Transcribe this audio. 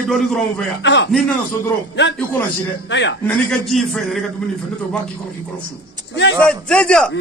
Dɔɔni dɔrɔn fɛ yan, n'i nana so dɔrɔn i kɔlɔsi dɛ, nan'i ka ji fɛ, nan'i ka dumuni fɛ, n'o tɛ u b'a k'i kɔnɔ k'i kɔnɔ funu.